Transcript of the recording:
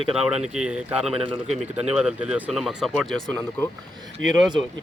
రావడానికి కారణమైనందుకు మీకు ధన్యవాదాలు తెలియజేస్తున్నాం, మాకు సపోర్ట్ చేస్తున్నందుకు. ఈరోజు.